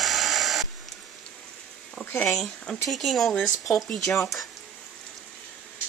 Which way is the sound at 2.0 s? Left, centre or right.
Left.